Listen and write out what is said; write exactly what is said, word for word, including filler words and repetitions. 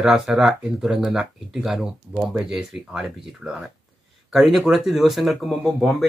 സെറ സെറ എന്ന് തുടങ്ങുന്ന ഹിറ്റ് ഗാനവും ബോംബെ ജയശ്രീ ആലപിച്ചിട്ടുള്ളതാണ്. കഴിഞ്ഞ കുറച്ച് ദിവസങ്ങൾക്ക് മുമ്പ് ബോംബെ.